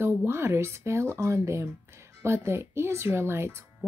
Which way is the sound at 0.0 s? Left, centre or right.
Right.